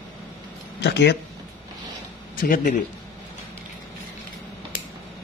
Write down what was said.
Sakit? Sakit dili?